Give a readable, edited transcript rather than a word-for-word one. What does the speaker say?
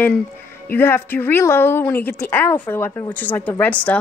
And you have to reload when you get the ammo for the weapon, which is like the red stuff.